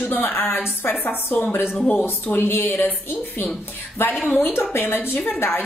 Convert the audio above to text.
Ajudam a disfarçar sombras no rosto, olheiras, enfim. Vale muito a pena, de verdade.